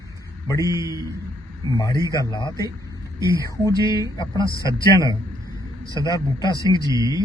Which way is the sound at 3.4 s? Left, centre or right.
Centre.